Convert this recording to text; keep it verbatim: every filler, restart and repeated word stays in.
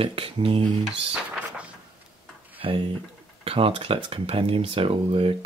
News, a card collector compendium, so all the